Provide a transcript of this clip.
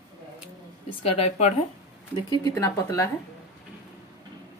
इसका रैपर है, देखिए कितना पतला है।